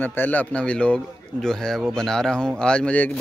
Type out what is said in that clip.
मैं पहला अपना व्लॉग जो है वो बना रहा हूँ। आज मुझे एक।